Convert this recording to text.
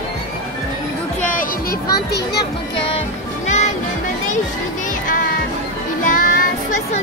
Donc il est 21h, donc là le manège il a 70.